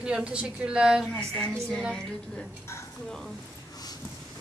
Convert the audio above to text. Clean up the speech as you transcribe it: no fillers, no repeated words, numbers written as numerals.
Diliyorum. Teşekkürler. Hastanesi. Yok.